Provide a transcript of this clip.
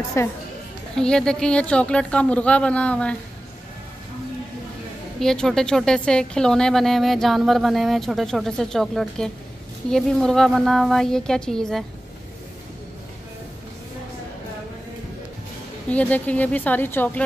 है। ये देखें, ये चॉकलेट का मुर्गा बना हुआ है। ये छोटे छोटे से खिलौने बने हुए हैं, जानवर बने हुए हैं छोटे छोटे से चॉकलेट के। ये भी मुर्गा बना हुआ है। ये क्या चीज़ है? ये देखिए, ये भी सारी चॉकलेट।